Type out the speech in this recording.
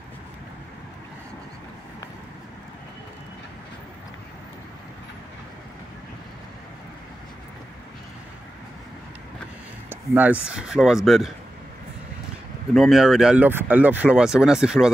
Nice flowers bed. You know me already, I love flowers. So when I see flowers,